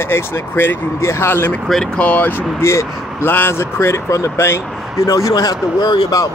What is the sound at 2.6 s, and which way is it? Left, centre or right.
Speech, left.